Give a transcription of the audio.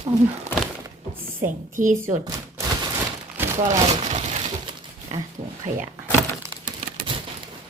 เซ็งที่สุด ก็อะไร อ่ะถุงขยะ